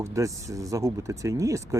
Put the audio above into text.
Десь загубите цей ніж.